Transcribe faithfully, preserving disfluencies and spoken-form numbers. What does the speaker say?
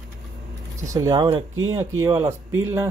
Este se le abre aquí, aquí lleva las pilas.